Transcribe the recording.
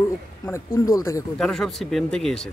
মানে কোন দল থেকে? তারা সব সিপিএম থেকে এসেছে।